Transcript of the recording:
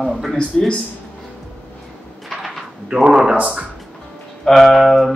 Britney Spears. Dawn or dusk?